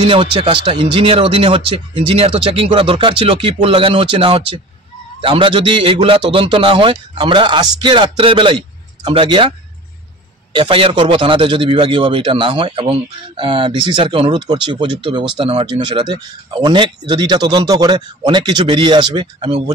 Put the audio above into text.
অধীনে হচ্ছে কাজটা, ইঞ্জিনিয়ারের অধীনে হচ্ছে, ইঞ্জিনিয়ার তো চেকিং করা দরকার ছিল কি পোল লাগানো হচ্ছে না হচ্ছে। আমরা যদি এইগুলা তদন্ত না হয়, আমরা আজকে রাত্রের বেলায় আমরা গিয়া এফআইআর করব থানাতে, যদি বিভাগীয়ভাবে এটা না হয়। এবং ডিসি স্যারকে অনুরোধ করছি উপযুক্ত ব্যবস্থা নেওয়ার জন্য। সেটাতে অনেক যদি এটা তদন্ত করে অনেক কিছু বেরিয়ে আসবে। আমি।